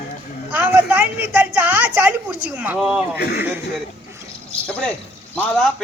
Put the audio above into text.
அவங்க தண்ணி தெளிச்சா சளி பிடிச்சிக்குமா. ஓ, சரி சரி. எப்படி மாதா?